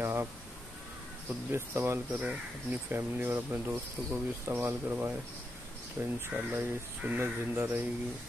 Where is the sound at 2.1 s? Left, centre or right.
Right.